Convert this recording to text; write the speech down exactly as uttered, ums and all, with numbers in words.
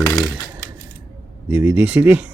D V D, C D.